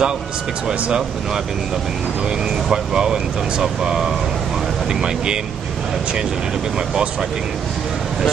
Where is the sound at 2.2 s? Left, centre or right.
Right.